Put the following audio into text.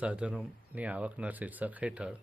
સાધનોની આવકના શીર્ષક હેઠળ.